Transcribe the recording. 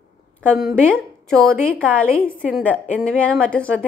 ഗംഭീർ, ചോതി, കാളി, സിന്ധ് എന്നിവയാണ് മറ്റു ശ്രദ്ധ.